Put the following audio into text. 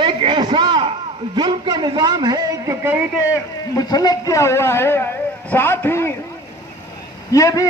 एक ऐसा जुल्म का निज़ाम है जो कई ने मुसल्लत किया हुआ है। साथ ही ये भी।